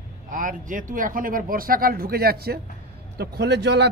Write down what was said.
আর যেহেতু এখন এবার বর্ষাকাল ঢুকে যাচ্ছে, তো খোলের জল আর